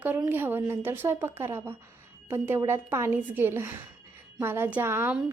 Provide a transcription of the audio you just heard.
करून घ्यावं, नंतर स्वयंपाक करावा. पण तेवढ्यात पाणीच गेलं. मला जाम.